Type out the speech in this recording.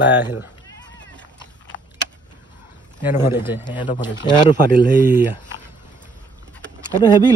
ওলাই আহিল। ইয়াতো ফাটিছে, ইয়াতো ফাটিছে। ইয়াতো ফাটিল, সেইয়া। এইটো হেভি।